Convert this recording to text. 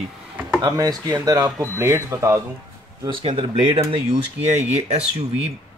अब मैं इसके अंदर आपको ब्लेड्स बता दूं, जो इसके अंदर ब्लेड हमने यूज़ किए हैं ये SUV।